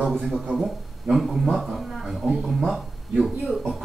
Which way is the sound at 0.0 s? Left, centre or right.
Centre.